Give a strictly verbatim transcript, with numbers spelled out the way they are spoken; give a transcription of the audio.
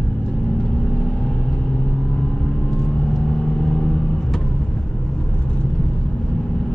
(no speech)